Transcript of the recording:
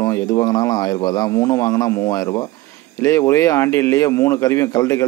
எது வாங்கினாலும் 1000 ரூபா தான். 3 வாங்கினா 3000 ரூபா. இல்லையே ஒரே ஆண்டிலேயே 3 கருவியும் கழட்டி.